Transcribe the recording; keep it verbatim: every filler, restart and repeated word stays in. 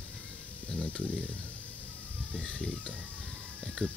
Da natureza. Perfeito. Aqui eu